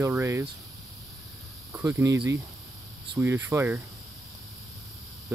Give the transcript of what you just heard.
Raise, quick and easy Swedish fire.